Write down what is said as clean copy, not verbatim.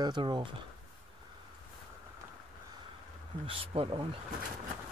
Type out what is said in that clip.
Further over. It was spot on.